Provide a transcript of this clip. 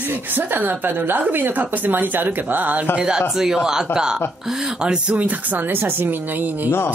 そうやったらやっぱりラグビーの格好して毎日歩けば、あれ目立つよ、赤。あれすごいたくさんね、写真みんないいね。なあ。